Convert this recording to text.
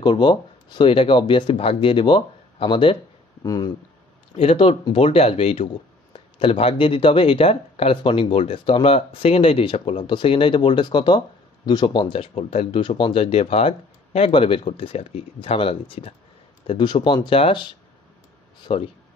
করব। সো এটাকে অবভিয়াসলি ভাগ দিয়ে দেব আমাদের, এটা তো ভোল্টে আসবে এইটুকু, তাহলে ভাগ দিয়ে দিতে হবে এটার কারেসপন্ডিং ভোল্টেজ। তো আমরা সেকেন্ডারিতে হিসাব করলাম, তো সেকেন্ডারিতে ভোল্টেজ কত? 250 ভোল্ট। তাহলে 250 দিয়ে ভাগ, একবারে বের করতেছি আর কি, ঝামেলা দিচ্ছি না। তো 250, সরি।